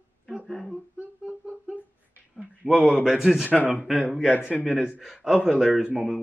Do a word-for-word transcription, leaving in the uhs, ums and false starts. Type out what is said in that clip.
Okay. Well, welcome back to the channel, man. We got ten minutes of hilarious moments.